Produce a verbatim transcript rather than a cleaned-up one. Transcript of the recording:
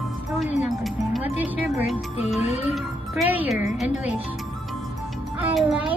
Slowly lang kasi. What is your birthday prayer and wish? I like.